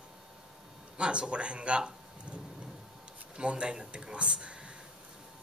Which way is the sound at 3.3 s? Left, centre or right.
Right.